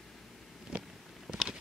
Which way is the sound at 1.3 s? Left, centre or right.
Centre.